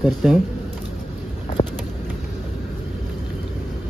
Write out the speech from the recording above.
करते हैं।